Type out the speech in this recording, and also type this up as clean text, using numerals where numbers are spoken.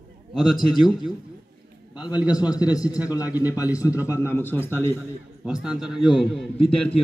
अध्यक्षज्यू, बालबालिका स्वास्थ्य र शिक्षाको लागि नेपाली सूत्रपात नामक संस्थाले हस्तान्तरण यो विद्यार्थी।